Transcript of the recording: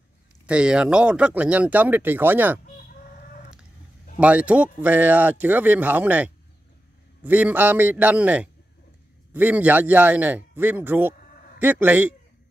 Thì nó rất là nhanh chóng để trị khỏi nha. Bài thuốc về chữa viêm họng này, viêm amidan này, viêm dạ dày này, viêm ruột, kiết lỵ.